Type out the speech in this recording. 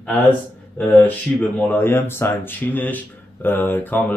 از شیب ملایم سنگچینش کاملا.